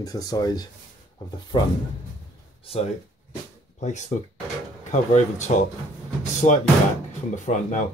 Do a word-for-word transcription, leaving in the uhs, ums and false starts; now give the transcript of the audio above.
To the side of the front. So place the cover over the top, slightly back from the front. Now